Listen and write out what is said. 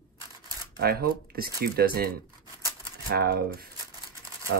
I hope this cube doesn't have